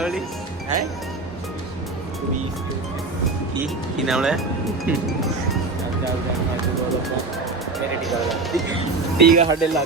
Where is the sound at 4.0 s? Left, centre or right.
Centre.